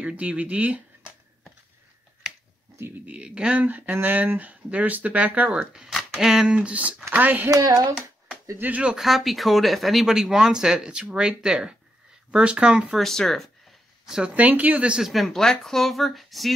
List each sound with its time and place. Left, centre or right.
0.0 s speech: centre
3.1 s speech: centre
5.7 s speech: centre; by 7.4 s right
7.5 s speech: right
8.5 s speech: right
8.9 s speech: centre
12.9 s a sound: centre
14.3 s speech: right
15.0 s speech: centre